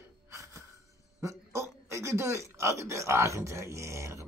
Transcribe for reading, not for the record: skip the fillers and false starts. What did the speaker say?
Oh, I can do it. I can do it. I can do it. Yeah, look at